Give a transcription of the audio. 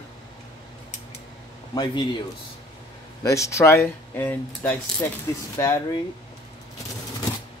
My videos. Let's try and dissect this battery.